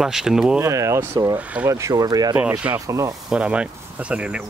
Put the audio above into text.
Splashed in the water. Yeah, I saw it. I wasn't sure whether he had it in his mouth or not. Well done, mate. That's only a little